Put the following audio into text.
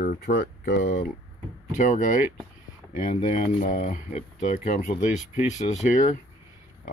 Truck tailgate, and then it comes with these pieces here.